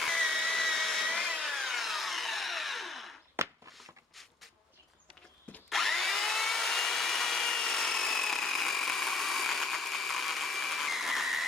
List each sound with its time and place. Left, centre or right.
0.0 s a sound: centre
1.2 s tools: centre
3.4 s walk: right
5.6 s wood: centre